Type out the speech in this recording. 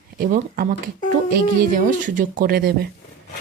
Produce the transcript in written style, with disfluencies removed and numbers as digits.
এবং আমাকে একটু এগিয়ে যাওয়ার সুযোগ করে দেবে।